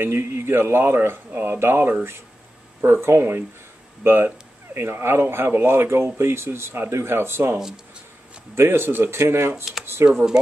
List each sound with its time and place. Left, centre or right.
0.0 s speech: right
7.5 s speech: centre
8.5 s speech: right
10.1 s speech: centre